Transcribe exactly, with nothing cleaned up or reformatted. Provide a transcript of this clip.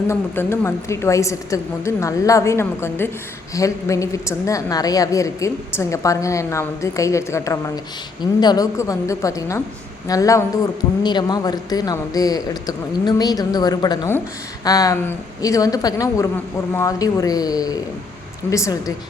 உளுந்தம்புட்டு வந்து monthly twice எடுத்துக்கும் போது நல்லாவே நமக்கு வந்து ஹெல்த் பெனிஃபிட்ஸ் வந்து நிறையாவே இருக்குது. ஸோ இங்கே பாருங்கள், நான் வந்து கையில் எடுத்து காட்டுறேன் பாருங்கள். இந்த அளவுக்கு வந்து பார்த்திங்கன்னா நல்லா வந்து ஒரு பொன்னிறமாக வறுத்து நான் வந்து எடுத்துக்கணும். இன்னுமே இது வந்து வறுபடணும். இது வந்து பார்த்திங்கன்னா ஒரு ஒரு மாதிரி ஒரு எப்படி சொல்கிறது.